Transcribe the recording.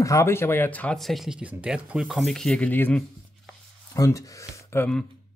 Habe ich aber ja tatsächlich diesen Deadpool-Comic hier gelesen und